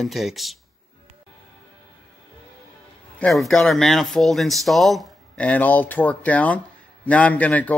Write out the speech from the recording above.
Intakes. There, we've got our manifold installed and all torqued down. Now I'm going to go